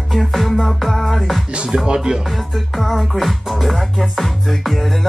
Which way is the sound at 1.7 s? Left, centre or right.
Right.